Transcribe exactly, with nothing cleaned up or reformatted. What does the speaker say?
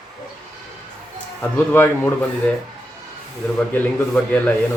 ಅದ್ಭುತವಾಗಿ ಮೂಡಿ ಬಂದಿದೆ. ಇದ್ರ ಬಗ್ಗೆ, ಲಿಂಗದ ಬಗ್ಗೆ ಎಲ್ಲ ಏನು.